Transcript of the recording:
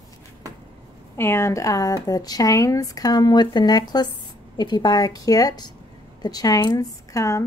And the chains come with the necklace. If you buy a kit, the chains come.